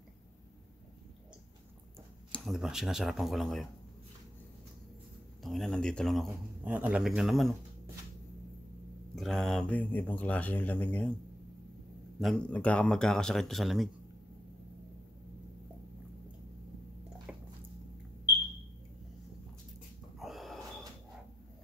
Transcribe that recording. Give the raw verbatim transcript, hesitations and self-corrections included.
Diba? Sinasarapan ko lang kayo. Tangina, nandito lang ako. Ayan, ang lamig na naman, oh. Grabe, ibang klase yung lamig ngayon. Nag, nagkaka, magkakasakit ka sa lamig.